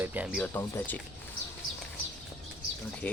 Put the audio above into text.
ပြန်ပြီးတော့သုံးသပ်ကြည့်။ Okay.